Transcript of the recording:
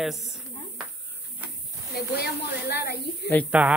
Les voy a modelar allí. Ahí está.